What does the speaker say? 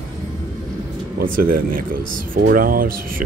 What's it at nickels? $4? Sure.